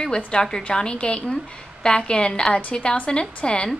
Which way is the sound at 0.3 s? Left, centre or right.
Centre.